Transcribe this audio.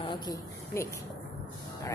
Okay, Nick.